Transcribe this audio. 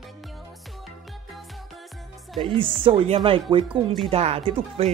Đấy rồi anh em này, cuối cùng thì đã tiếp tục về.